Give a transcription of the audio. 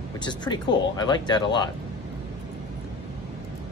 Which is pretty cool. I like that a lot.